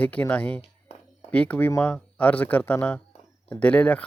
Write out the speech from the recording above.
की नाही, पीक विमा अर्ज करताना दिलेल्या.